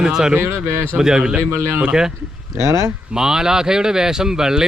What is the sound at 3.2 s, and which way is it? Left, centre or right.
Speech, centre.